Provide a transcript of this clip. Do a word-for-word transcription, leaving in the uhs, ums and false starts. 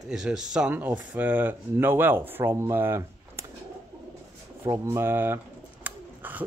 Is a son of uh, Noel from uh, from uh,